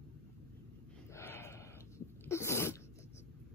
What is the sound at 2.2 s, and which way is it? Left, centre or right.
Sneeze, centre.